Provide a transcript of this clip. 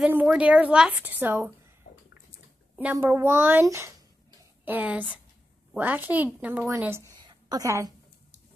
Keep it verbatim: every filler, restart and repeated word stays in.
More dares left, so number one is, well, actually, number one is, okay.